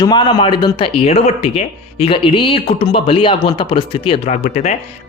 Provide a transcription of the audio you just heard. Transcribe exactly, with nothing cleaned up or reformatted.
ಯಜಮಾನ ಮಾಡಿದಂಥ ಎಡವಟ್ಟಿಗೆ ಈಗ ಇಡೀ ಕುಟುಂಬ ಬಲಿಯಾಗುವಂಥ ಪರಿಸ್ಥಿತಿ ಎದುರಾಗ್ಬಿಟ್ಟಿದೆ.